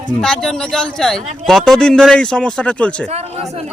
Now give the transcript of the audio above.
তার জন্য জল চাই। কতদিন ধরে এই সমস্যাটা চলছে?